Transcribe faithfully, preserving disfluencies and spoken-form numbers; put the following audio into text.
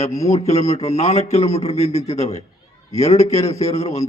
ಮೂರು ಕಿಲೋಮೀಟ್ರ್, ನಾಲ್ಕು ಕಿಲೋಮೀಟ್ರ್ ನೀರು ನಿಂತಿದ್ದಾವೆ. ಎರಡು ಕೆರೆ ಸೇರಿದ್ರೆ ಒಂದು.